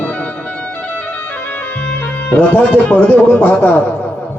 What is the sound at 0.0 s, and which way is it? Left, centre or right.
Music, left.